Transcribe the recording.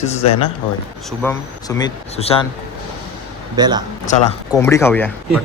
आहे ना? होय. शुभम, सुमित, सुशांत, बेला. चला कोंबडी खाऊया.